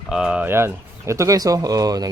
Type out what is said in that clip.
Yan. Ito guys, oh,